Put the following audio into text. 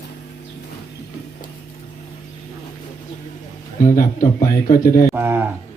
ระดับต่อไปก็จะได้ ปา